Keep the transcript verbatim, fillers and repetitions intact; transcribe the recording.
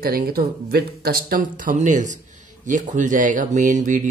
करेंगे तो with custom thumbnails ये खुल जाएगा मेन वीडियो।